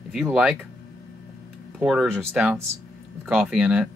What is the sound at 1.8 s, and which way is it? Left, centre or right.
Speech, centre.